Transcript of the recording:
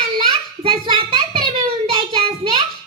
जर स्वातंत्र्य मिळवून द्यायचे असले.